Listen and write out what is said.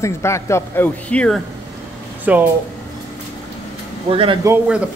Things backed up out here. So we're gonna go where the